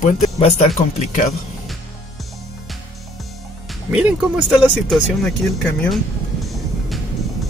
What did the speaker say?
Puente va a estar complicado. Miren cómo está la situación aquí el camión.